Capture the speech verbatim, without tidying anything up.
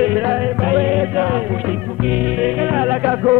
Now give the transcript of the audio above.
Kayenga kuchipuke. Kalala kako.